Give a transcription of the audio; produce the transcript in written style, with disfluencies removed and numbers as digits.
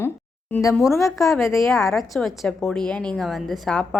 இந்த முருங்கைக்காய் விதையை அரைச்சி வச்ச பொடியை நீங்கள் வந்து சாப்பாடு.